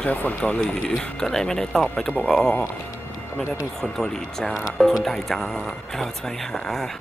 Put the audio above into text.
ใช่คนเกาหลี ก็เลยไม่ได้ตอบไปก็บอกว่าอ๋อ ไม่ได้เป็นคนเกาหลีจ้าเป็นคนไทยจ้า เราจะไปหา